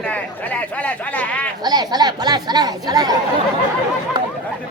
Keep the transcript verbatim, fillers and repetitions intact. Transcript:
சொல்ல சொல்ல சொல்ல. சொல சொல பல சொல சொல.